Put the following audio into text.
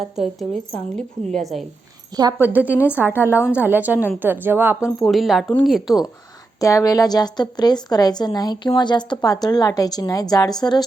तळतेवेळी चांगली फुलल्या जाईल. ह्या पद्धतीने साठा लावून झाल्याच्या नंतर जेव्हा आपण पोळी लाटून घेतो त्यावेळेला जास्त प्रेस करायचं नाही किंवा जास्त पातळ लाटायची नाही, जाडसरच.